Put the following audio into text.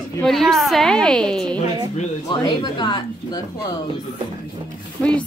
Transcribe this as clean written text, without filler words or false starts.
What do you say? Well, Ava got the clothes. What do you